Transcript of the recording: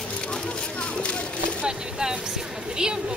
Сьогодні вітаємо всіх матерів.